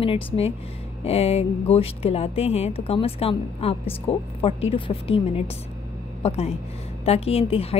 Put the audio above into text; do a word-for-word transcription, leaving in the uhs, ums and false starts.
Minutes में गोश्त गलाते हैं तो कम अज़ कम आप इसको forty two fifty minutes पकाएं ताकि इंतहाई।